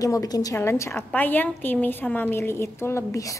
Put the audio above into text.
Mau bikin challenge apa yang Timi sama Mili itu lebih